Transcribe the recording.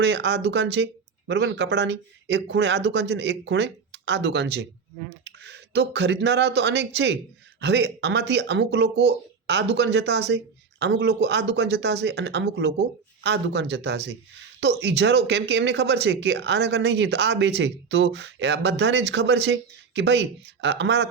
આ દુકાન છે, બરાબર ને, કપડાની. એક ખૂણે આ દુકાન છે ને એક ખૂણે આ દુકાન છે. તો ખરીદનારા તો અનેક છે. હવે આમાંથી અમુક લોકો આ દુકાન જતા હશે, અમુક લોકો આ દુકાન જતા હશે અને અમુક લોકો આ દુકાન જતા હશે. તો ઇજારો, કેમ કે એમને ખબર છે કે આના કારણે નહીં જઈએ તો આ બે છે, તો બધાને જ ખબર છે કે ભાઈ અમારા.